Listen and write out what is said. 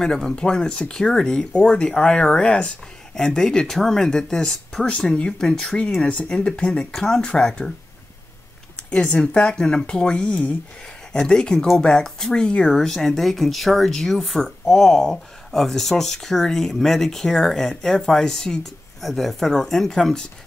Of Employment Security or the IRS, and they determine that this person you've been treating as an independent contractor is in fact an employee, and they can go back 3 years and they can charge you for all of the Social Security, Medicare, and FIC, the federal income